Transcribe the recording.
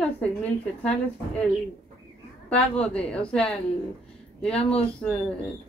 A 6,000 quetzales el pago de, o sea, el, digamos,